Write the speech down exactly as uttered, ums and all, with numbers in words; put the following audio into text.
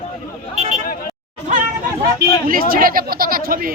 Police ছিঁড়েছে পতাকা ছবি।